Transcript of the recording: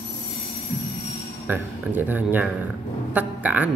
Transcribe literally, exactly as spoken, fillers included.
Nè, anh chị thấy nhà tất cả.